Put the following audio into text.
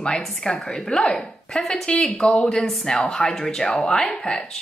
My discount code below. Perfetti Golden Snail Hydrogel Eye Patch.